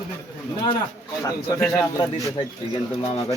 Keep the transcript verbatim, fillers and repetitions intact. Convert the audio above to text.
না না। সাতশো টাকা আমরা দিতে চাইছি, কিন্তু মামা।